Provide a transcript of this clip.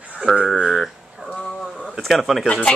Her. It's kind of funny because there's